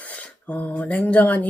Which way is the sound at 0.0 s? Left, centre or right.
Left.